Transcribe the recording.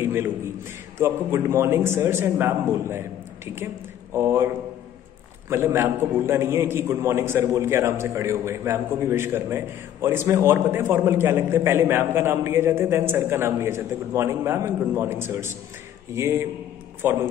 Female होगी, तो आपको good morning sirs and ma'am बोलना है, ठीक है। और मतलब मैम को बोलना नहीं है कि good morning sir बोल के आराम से खड़े हो गए, मैम को भी विश करना है। और इसमें और पता है फॉर्मल क्या लगता है, पहले मैम का नाम लिया जाता है, then sir का नाम लिया जाता है, good morning ma'am and good morning sirs, ये फॉर्मल।